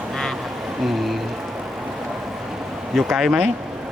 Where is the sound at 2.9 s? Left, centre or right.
Centre.